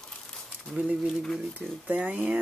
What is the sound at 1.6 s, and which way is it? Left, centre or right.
Speech, right.